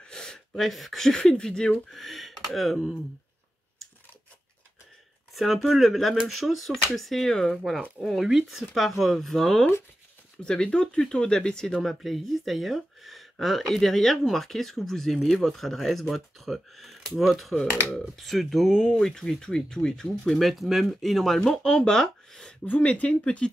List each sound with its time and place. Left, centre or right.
0.0 s speech: centre
1.9 s speech: centre
5.3 s speech: centre
11.8 s speech: centre
18.8 s speech: centre
21.4 s speech: centre
22.7 s speech: left